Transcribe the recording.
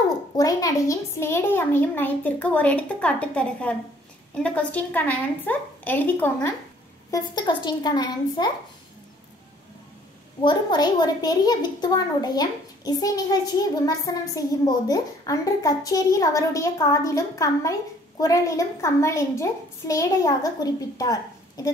உரைநடையின் சிலேடை அமையும் நயத்திற்கு ஒரு எடுத்துக்காட்டு தருக. இந்த கொஸ்டினுக்கான ஆன்சர் எழுதிக்கோங்க. ஃபிஃப்த் கொஸ்டினுக்கான ஆன்சர், ஒரு முறை ஒரு பெரிய வித்துவானுடைய இசை நிகழ்ச்சியை விமர்சனம் செய்யும் போது அன்று கச்சேரியில் அவருடைய காதிலும் கம்மல் குரலிலும் கம்மல் என்று சிலேடையாக குறிப்பிட்டார். இது.